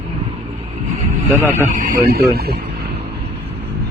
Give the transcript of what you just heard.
चला आता 1 2.